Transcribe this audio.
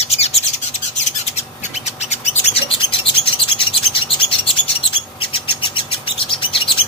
(no speech)